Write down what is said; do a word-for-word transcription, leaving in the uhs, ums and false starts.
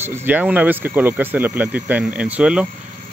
Ya una vez que colocaste la plantita en, en suelo,